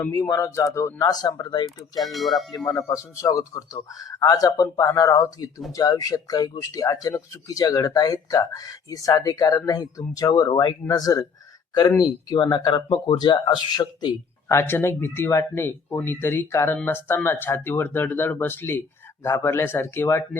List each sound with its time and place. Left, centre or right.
0.1 s speech: left
0.9 s speech: left
2.0 s speech: centre
2.7 s speech: left
10.5 s speech: left
10.8 s speech: left
12.3 s speech: left
13.4 s speech: left
14.4 s speech: left